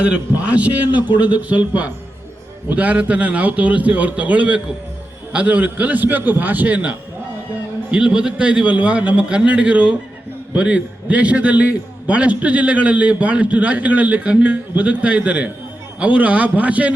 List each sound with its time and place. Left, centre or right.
0.0 s a man's voice: centre